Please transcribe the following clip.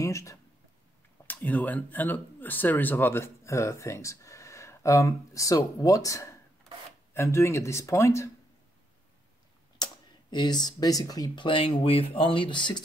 You know, and a series of other things. So what I'm doing at this point is basically playing with only the